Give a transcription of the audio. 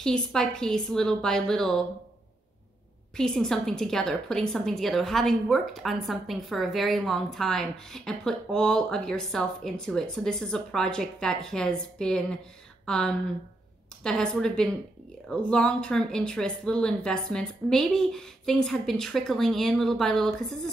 Piece by piece, little by little, piecing something together, putting something together, having worked on something for a very long time and put all of yourself into it. So this is a project that has been, that has sort of been long-term interest, little investments. Maybe things have been trickling in little by little, because this is